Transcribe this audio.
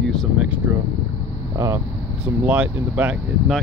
You some extra some light in the back at night.